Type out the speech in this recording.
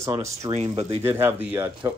On a stream, but they did have the